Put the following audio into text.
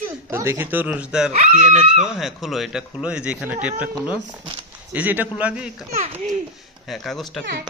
তো দেখি তো রুশদার কি এনেছো। হ্যাঁ খোলো, এটা খোলো, এই যে এখানে টেপটা খোলো, এই যে এটা খোলো আগে। হ্যাঁ কাগজটা খোলো।